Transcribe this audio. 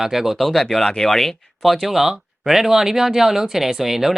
ဂတ်ကိုသုံးသပ်ပြောလာခဲ့ပါတယ်။ Fortune ကရိုနယ်ဒိုဟာနည်းပြတယောက်လုပ်ချင်တယ်ဆိုရင်လုပ်